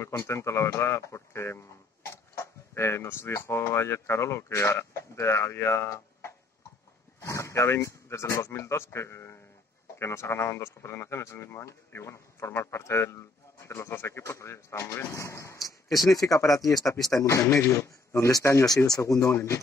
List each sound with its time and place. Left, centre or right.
0.0 s speech: left
19.3 s speech: left